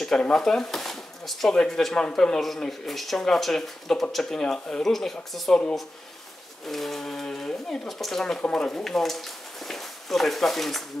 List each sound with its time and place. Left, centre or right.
0.2 s speech: centre
2.0 s speech: centre
6.6 s a sound: centre
8.0 s speech: centre